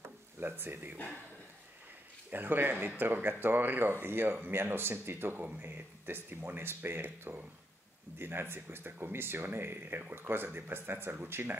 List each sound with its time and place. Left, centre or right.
0.4 s speech: right
2.3 s speech: right